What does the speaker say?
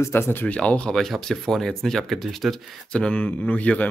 Das natürlich auch, aber ich habe es hier vorne jetzt nicht abgedichtet, sondern nur hier.